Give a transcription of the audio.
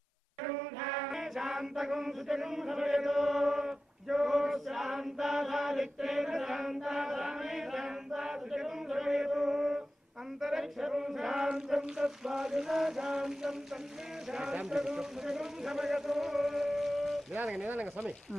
శాంతకం సుచకం సమయతో జో శాంతా సావిత్రేణ శాంతా సామే శాంతా సుచకం సమయతో అంతరిక్షం శాంతం తద్వాయునా శాంతం తన్మే శాంతకం సుచకం సమయతో. నిదానంగా నిదానంగా స్వామి.